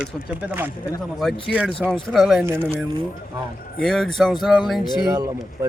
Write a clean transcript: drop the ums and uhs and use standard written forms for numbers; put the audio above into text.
వచ్చి 7 సంవత్సరాలు అయిందండి. మేము 7 సంవత్సరాల నుంచి.